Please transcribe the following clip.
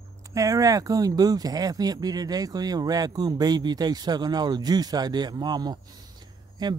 That raccoon boob's half empty today 'cause them raccoon babies, they sucking all the juice out of that mama. And